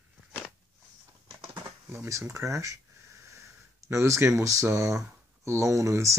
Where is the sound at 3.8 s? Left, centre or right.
Right.